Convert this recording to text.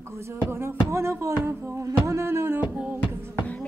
'Cause I'm gonna fall, fall, fall, no, no, no, no, no.